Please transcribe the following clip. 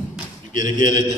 Vigelegele.